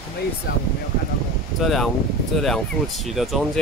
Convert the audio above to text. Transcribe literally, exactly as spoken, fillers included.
什么意思啊？我没有看到过。这两这两副旗的中间。